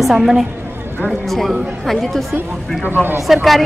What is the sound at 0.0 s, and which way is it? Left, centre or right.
A woman's voice, centre.